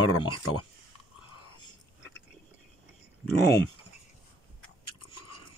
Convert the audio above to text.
Armahtava. Joo.